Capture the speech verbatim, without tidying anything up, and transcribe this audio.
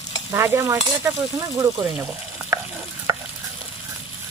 ভাজা মশলাটা প্রথমে গুঁড়ো করে নেব।